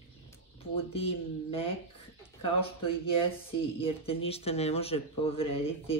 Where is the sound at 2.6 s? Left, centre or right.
Centre.